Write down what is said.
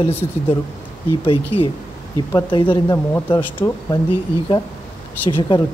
ಸಲ್ಲಿಸುತ್ತಿದ್ದರು. ಈ ಪೈಕಿ 25ರಿಂದ 30ರಷ್ಟು ಮಂದಿ ಈಗ ಶಿಕ್ಷಕ.